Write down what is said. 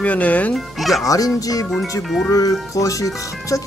면은 이게 알인지 뭔지 모를 것이 갑자기.